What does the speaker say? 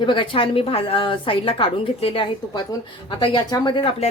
हे बघा, छान मी साईडला काढून घेतलेले आहे तुपातून. आता याच्यामध्येच आपल्याला.